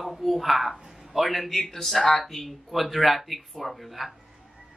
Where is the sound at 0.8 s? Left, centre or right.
Centre.